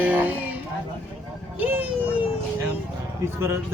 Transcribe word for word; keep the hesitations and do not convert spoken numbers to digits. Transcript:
Piece করার।